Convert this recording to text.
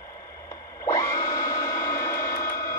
(no speech)